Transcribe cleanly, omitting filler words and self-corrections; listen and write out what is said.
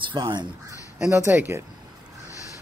It's fun. And they'll take it.